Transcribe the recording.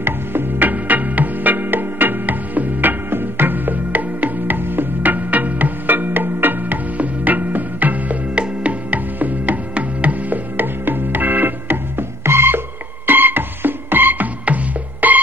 (no speech)